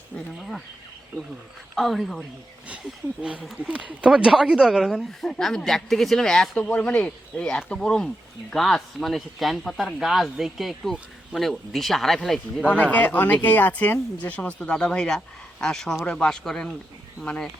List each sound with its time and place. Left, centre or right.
0.3 s speech: centre
1.7 s speech: centre
3.6 s speech: centre
6.6 s speech: centre
12.7 s speech: centre